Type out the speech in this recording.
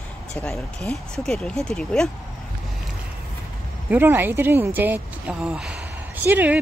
제가 이렇게 소개를 해드리고요. 요런 아이들은 이제 씨를